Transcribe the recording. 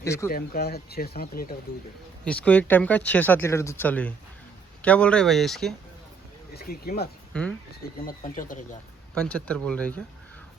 इसको टाइम का 6-7 लीटर दूध है। इसको एक टाइम का 6-7 लीटर दूध चालू है। क्या बोल रहे हैं भैया इसकी? इसकी कीमत? हम्म। इसकी कीमत 75,000। 75 बोल रहे हैं क्या?